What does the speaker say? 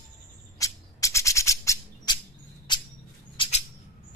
(no speech)